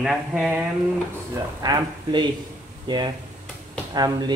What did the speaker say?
I have the ampli, yeah, ampli.